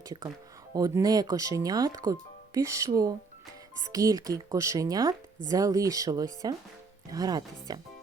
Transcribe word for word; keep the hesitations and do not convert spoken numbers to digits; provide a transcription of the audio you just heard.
Одне кошенятко пішло. Скільки кошенят залишилося гратися?